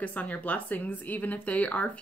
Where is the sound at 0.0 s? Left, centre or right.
Left.